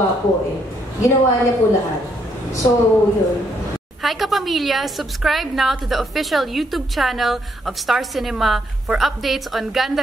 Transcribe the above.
Po eh. Ginawa niya po lahat. So, yun. Hi Kapamilya! Subscribe now to the official YouTube channel of Star Cinema for updates on Ganda.